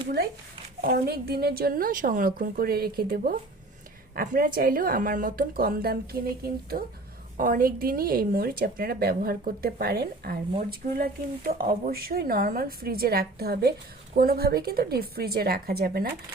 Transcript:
গুলোই অনেক দিনের জন্য সংরক্ষণ করে রেখে দেব। আপনারা চাইলেও আমার মতন কম দাম কিনে কিন্তু অনেক দিনই এই মরিচ আপনারা ব্যবহার করতে পারেন। আর মরিচগুলো কিন্তু অবশ্যই নর্মাল ফ্রিজে রাখতে হবে, কোনোভাবেই কিন্তু ডিপ ফ্রিজে রাখা যাবে না।